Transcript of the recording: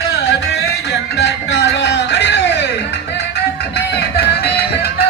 எந்த காலம்? அடியே!